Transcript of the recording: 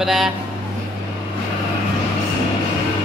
There.